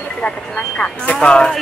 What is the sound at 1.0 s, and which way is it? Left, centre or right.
Speech, left.